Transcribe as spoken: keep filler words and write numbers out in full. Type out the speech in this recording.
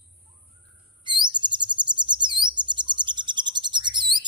(no speech)